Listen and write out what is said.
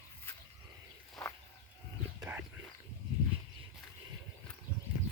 บรรยากาศ